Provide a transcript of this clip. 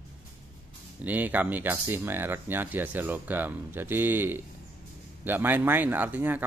Ini kami kasih mereknya Diasia Logam. Jadi nggak main-main, artinya.